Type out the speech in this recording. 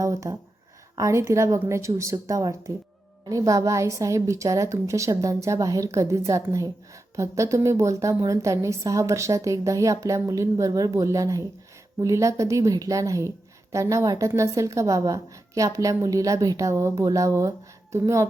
होता आणि तिला बघण्याची उत्सुकता वाटते. आणि बाबा, आईसाहेब बिचाऱ्या तुमच्या शब्दांच्या बाहेर कधीच जात नाही. फक्त तुम्ही बोलता म्हणून त्यांनी 6 वर्षात एकदाही आपल्या मुलींबरोबर बोलल्या नाही, मुलीला कधी भेटल्या नाही. त्यांना वाटत नसेल का बाबा की आपल्या मुलीला भेटावं, बोलावं? तुम्ही.